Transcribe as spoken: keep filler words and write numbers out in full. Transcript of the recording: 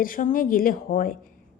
সঙ্গে গেলে হয়।